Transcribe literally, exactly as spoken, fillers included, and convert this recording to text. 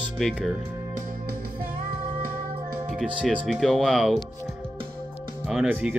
Speaker. You can see as we go out, I don't know if you can.